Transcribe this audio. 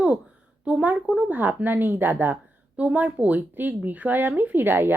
তোমার কোনো ভাবনা নেই দাদা, তোমার পৈতৃক বিষয় আমি ফিরাইয়া।